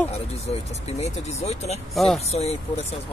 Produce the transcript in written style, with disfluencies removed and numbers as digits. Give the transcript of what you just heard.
Aro 18. As pimentas 18, né? Ah. Sempre sonhei por essas